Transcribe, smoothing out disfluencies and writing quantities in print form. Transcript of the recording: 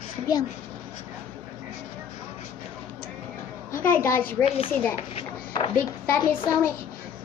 So yeah. Okay guys, you ready to see that big fatness on it?